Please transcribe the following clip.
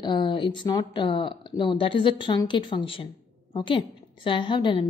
It's not, no, that is the truncate function. Okay, so I have done a